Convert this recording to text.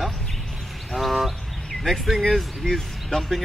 Next thing is he's dumping.